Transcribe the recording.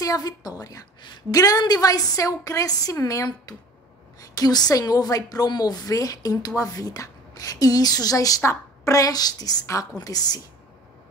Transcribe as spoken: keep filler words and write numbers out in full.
A vitória, grande vai ser o crescimento que o Senhor vai promover em tua vida. E isso já está prestes a acontecer.